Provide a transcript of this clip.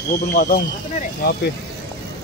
वो बनवाता हूँ वहाँ पे।